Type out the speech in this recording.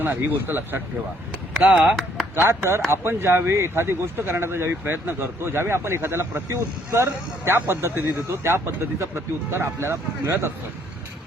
ही गोष्ट लक्षात ठेवा. का का तर आपण ज्यावेळी एखादी गोष्ट करण्याचा ज्यावेळी प्रयत्न करतो, ज्यावेळी आपण एखाद्याला प्रतिउत्तर त्या पद्धतीने देतो, त्या पद्धतीचं प्रतिउत्तर आपल्याला मिळत असतं.